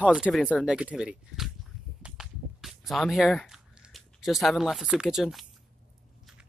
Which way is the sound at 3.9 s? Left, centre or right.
Centre.